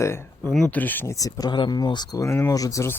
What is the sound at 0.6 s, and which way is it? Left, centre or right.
Speech, left.